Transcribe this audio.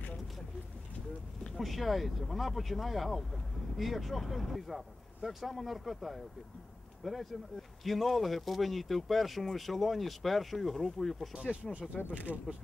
Смущається, вона починає гавкати. І якщо хтось другий запах, так само наркота. Береться, кінологи повинні йти в першому ешелоні з першою групою пошуку. Звісно, що це без.